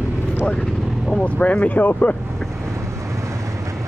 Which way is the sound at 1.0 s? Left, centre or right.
Centre.